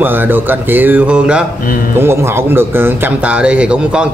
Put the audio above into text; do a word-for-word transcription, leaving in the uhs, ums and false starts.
Mà được anh chị yêu thương đó, Ừ. cũng ủng hộ cũng được trăm tờ đi thì cũng có.